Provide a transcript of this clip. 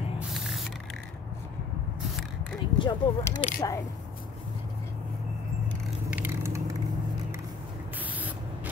And I can jump over on this side.